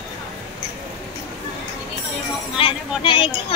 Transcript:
Nek iki.